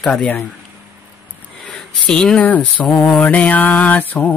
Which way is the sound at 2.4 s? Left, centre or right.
Left.